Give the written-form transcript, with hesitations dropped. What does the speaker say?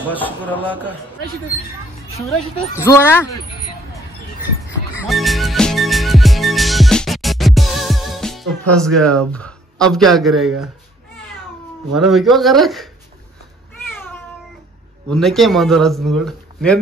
बस शुक्र अल्लाह का। जोरा। तो फंस गया अब क्या करेगा? वना मैं क्यों करक? उनने क्या मंदिर।